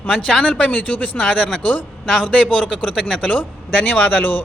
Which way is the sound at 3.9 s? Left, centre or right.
Left.